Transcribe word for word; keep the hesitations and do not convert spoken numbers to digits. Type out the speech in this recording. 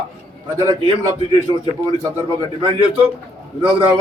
ప్రజలకు ఏం లబ్ధి చేసినావో చెప్పమని సందర్భంగా డిమాండ్ చేస్తూ వినోదరావు.